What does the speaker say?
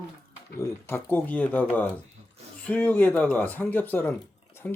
그 닭고기에다가 수육에다가 삼겹살은.